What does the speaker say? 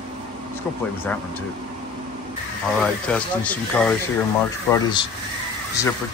Let's go play with that one too. All right, testing some cars here. Mark's brought his zipper.